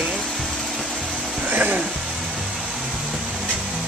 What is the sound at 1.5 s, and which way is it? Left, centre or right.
Music, right.